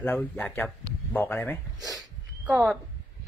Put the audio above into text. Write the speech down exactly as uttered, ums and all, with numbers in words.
เราอยากจะบอกอะไรไหม ก็